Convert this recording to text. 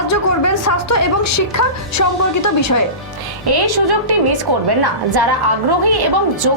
করবেন স্বাস্থ্য এবং শিক্ষা সম্পর্কিত বিষয়ে। এই সুযোগটি মিস করবেন না। যারা আগ্রহী এবং।